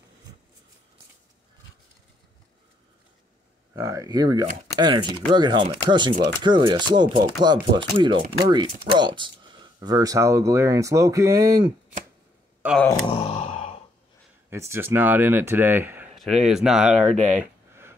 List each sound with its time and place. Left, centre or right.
3.7 s speech: centre
12.6 s speech: centre
13.0 s sigh: left
14.5 s speech: centre
17.4 s a sound: centre